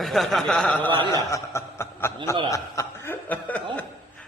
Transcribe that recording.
บ่ว่านี่ล่ะ แม่นบ่ล่ะ เอ้า